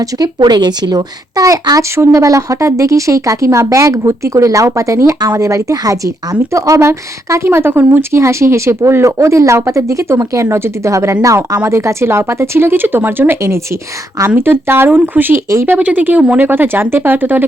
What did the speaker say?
চোখে পড়ে গেছিল। তাই আজ সন্ধ্যাবেলা হঠাৎ দেখি সেই কাকিমা ব্যাগ ভর্তি করে লাউ পাতা নিয়ে আমাদের বাড়িতে হাজির। আমি তো অবাক। কাকিমা তখন মুচকি হাসি হেসে বলল, ওদের লাউ পাতার দিকে তোমাকে আর নজর দিতে হবে না, নাও আমাদের কাছে লাউ পাতা ছিল কিছু, তোমার জন্য এনেছি। আমি তো দারুণ খুশি। এইভাবে যদি কেউ মনের কথা জানতে পারতো তাহলে।